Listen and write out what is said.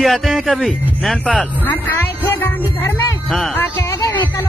आते हैं कभी नैनपाल? हम आए थे गांधी घर में। हाँ। और कह गए कल।